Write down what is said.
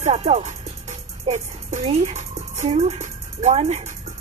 Up, go. It's 3, 2, 1.